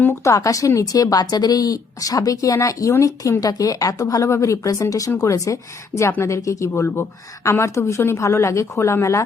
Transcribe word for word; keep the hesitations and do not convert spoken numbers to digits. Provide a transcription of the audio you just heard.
মুক্ত আকাশের নিচে বাচ্চাদের এই সাবেকিয়ানা ইউনিক থিমটাকে এত ভালোভাবে রিপ্রেজেন্টেশন করেছে যে আপনাদেরকে কি বলবো। আমার তো ভীষণই ভালো লাগে খোলামেলা।